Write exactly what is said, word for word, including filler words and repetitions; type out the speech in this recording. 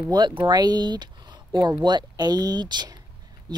What grade or what age.